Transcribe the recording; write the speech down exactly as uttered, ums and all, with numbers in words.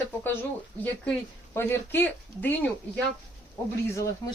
Покажу, який огірки, диню я обрізала. Ми